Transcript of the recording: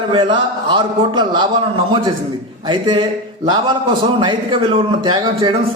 6,006 కోట్ల లాభాలను నమోదు చేసింది. అయితే లాభాల కోసం నైతిక విలువలను త్యాగం చేయడం.